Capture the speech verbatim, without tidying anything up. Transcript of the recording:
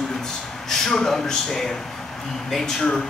Students should understand the nature.